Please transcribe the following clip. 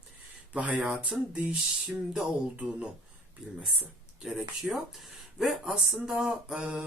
Ve hayatın değişimde olduğunu bilmesi gerekiyor. Ve aslında